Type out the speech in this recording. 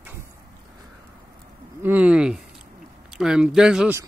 And this is